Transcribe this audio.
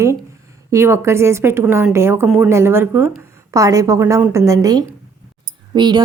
ఈ ఒక్కటి చేసి పెట్టుకున్నామంటే ఒక 3 నెలల వరకు పాడైపోకుండా ఉంటుందండి. వీడియో.